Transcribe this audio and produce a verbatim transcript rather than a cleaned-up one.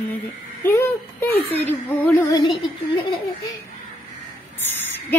ഇത് ഒരു ബോൾ പോലെ ഇരിക്കുന്നു.